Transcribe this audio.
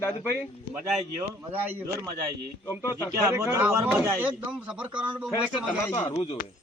દાદુભાઈ? મજા આવી ગયો. મજા આવી ગઈ. જોર મજા આવી ગઈ. આમ તો જીત્યા, આમાં તો વાર મજા આવી ગઈ. એકદમ સફર કરવાનો બહુ મસ્ત મજા આવી ખરેખર તમારે તો ગઈ. હારવું જોવે.